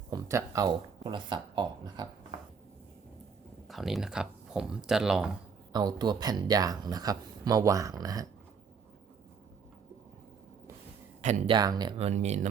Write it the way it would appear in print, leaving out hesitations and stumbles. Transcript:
ผมจะเอาโทรศัพท์ออกนะครับ คราวนี้นะครับ ผมจะลองเอาตัวแผ่นยางนะครับ มาวางนะฮะ แผ่นยางเนี่ยมันมีน้